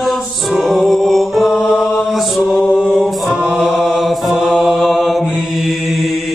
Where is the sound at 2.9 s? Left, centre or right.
Centre.